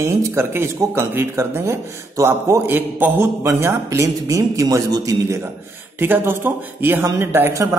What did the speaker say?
Inch करके इसको concrete कर देंगे तो आपको एक बहुत बढ़िया प्लिंथ बीम की मजबूती मिलेगा। ठीक है दोस्तों, ये हमने डायरेक्शन बना।